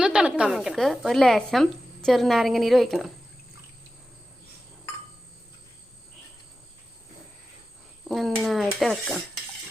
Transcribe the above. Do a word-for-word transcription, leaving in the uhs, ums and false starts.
ഒന്ന് തണുക്കാൻ വെക്കണം. ഒരു ലേശം ചെറുനാരങ്ങ നീര് ഒഴിക്കണം. നന്നായിട്ട് ഇളക്കാം.